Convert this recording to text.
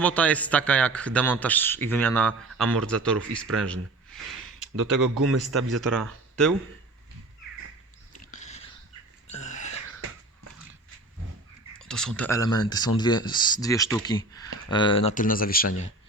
Robota jest taka jak demontaż i wymiana amortyzatorów i sprężyn. Do tego gumy stabilizatora tył. To są te elementy, są dwie sztuki na tylne zawieszenie.